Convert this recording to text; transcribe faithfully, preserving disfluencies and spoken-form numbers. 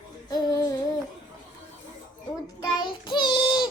응. 우딸.